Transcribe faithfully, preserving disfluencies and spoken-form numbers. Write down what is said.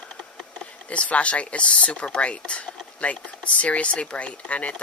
This flashlight is super bright, like seriously bright, and it